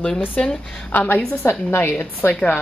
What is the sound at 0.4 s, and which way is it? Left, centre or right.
Speech, left.